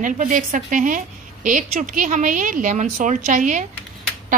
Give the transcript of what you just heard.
Channel पर देख सकते हैं। एक चुटकी हमें ये लेमन सॉल्ट चाहिए।